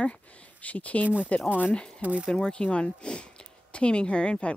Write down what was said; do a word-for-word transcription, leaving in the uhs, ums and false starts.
She came with it on, and we've been working on taming her. In fact,